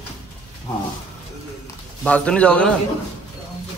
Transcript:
हाँ, भाग तो नहीं जाओगे ना?